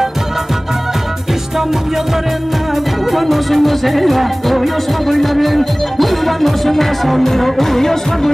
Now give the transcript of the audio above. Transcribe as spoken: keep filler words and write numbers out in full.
İstanbul yollarına kurban olsun Zehra, o yosma boyların kurban olsun Hasan'ı, o yosma.